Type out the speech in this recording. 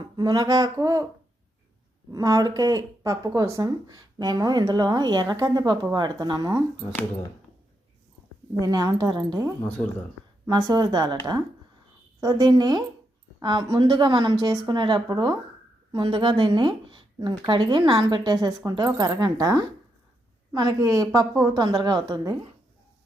మునగాకు మామిడికాయ పప్పు కోసం మేము ఇందులో ఎర్రకంది పప్పు వాడుతున్నాము. మసూర్ దాల్. దీన్ని ఏమంటారండి? మసూర్ దాల్. మసూర్ దాల్ అట. సో దీన్ని ముందుగా మనం చేసుకునేటప్పుడు ముందుగా దీన్ని కడిగి నానబెట్టేసేసుకుంటే ఒక అరగంట మనకి పప్పు తొందరగా అవుతుంది.